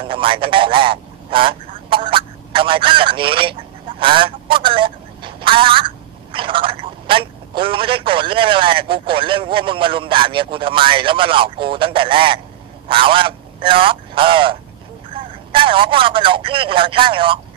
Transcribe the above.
ทำไมตั้งแต่แรกฮะ ทำไมทำแบบนี้ฮะ พูดกันเลยอะไรนะ นั่นกูไม่ได้โกรธเรื่องอะไรกูโกรธเรื่องพวกมึงมารุมด่าเมียกูทำไมแล้วมาหลอกกูตั้งแต่แรกหาว่า เหรอ เออ ใช่เหรอพวกเราไปหลอกพี่เดี๋ยวใช่เหรอ